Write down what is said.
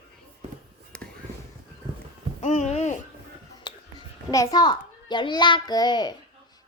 그래서 연락을.